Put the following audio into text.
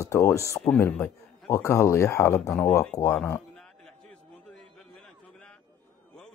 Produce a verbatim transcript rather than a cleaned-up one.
Oo isku milmay oo ka hadlaya xaaladana waa kuwaana.